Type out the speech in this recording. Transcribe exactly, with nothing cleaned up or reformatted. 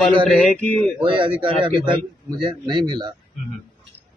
सवाल उठ रहे हैं कि कोई अधिकारी अभी आपके भाई तक मुझे नहीं मिला। हम्म।